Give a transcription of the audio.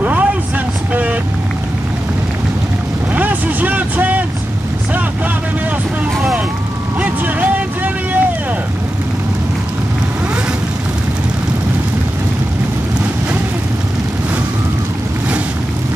Racing spirit. This is your chance, South Coffeyville Speedway. Get your hands in the air.